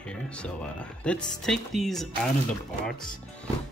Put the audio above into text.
Here, so let's take these out of the box.